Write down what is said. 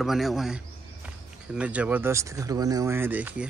बने हुए हैं, कितने ज़बरदस्त घर बने हुए हैं देखिए।